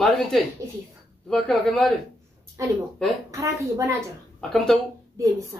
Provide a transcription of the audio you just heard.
Maaliif hin teenye? Ifiif. Duba akkam maaliif? Ani moo Eh? karaan kiyya banaa jira. Akkam ta'u? Deemisa.